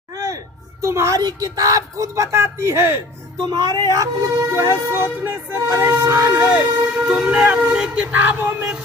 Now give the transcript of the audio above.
तुम्हारी किताब खुद बताती है, तुम्हारे अक्ल जो है सोचने से परेशान है। तुमने अपनी किताबों में।